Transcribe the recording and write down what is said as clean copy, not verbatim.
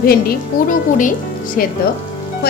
ভেন্ডি পুরোপুরি সেদ্ধ।